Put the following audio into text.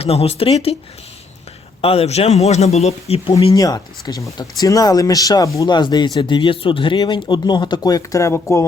Гострити, але вже можна було б і поміняти, скажімо так. Ціна лемеша була, здається, 900 гривень, одного такого, як треба, кованого.